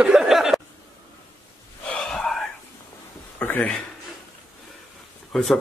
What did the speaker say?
Okay. What's up,